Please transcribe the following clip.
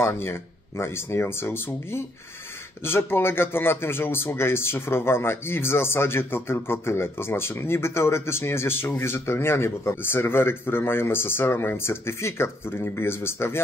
Na istniejące usługi, że polega to na tym, że usługa jest szyfrowana i w zasadzie to tylko tyle. To znaczy niby teoretycznie jest jeszcze uwierzytelnianie, bo tam serwery, które mają SSL, mają certyfikat, który niby jest wystawiany.